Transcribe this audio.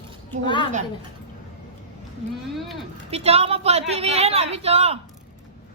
บ่ฮู้คือกัน พี่โจมาเปิดทีวีให้หน่อยพี่โจ